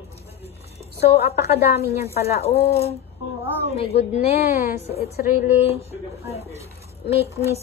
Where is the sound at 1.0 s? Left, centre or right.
Left.